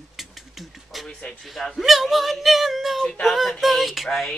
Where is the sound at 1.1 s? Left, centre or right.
Centre.